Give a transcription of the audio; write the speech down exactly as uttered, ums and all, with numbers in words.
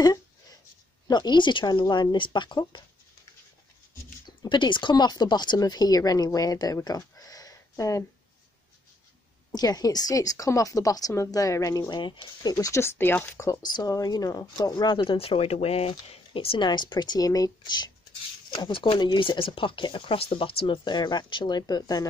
Not easy trying to line this back up. But it's come off the bottom of here anyway. There we go. Um, yeah, it's, it's come off the bottom of there anyway. It was just the offcut, so, you know, I thought rather than throw it away, it's a nice pretty image. I was going to use it as a pocket across the bottom of there actually, but then